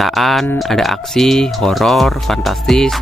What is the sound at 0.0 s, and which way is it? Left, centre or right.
Speech, centre.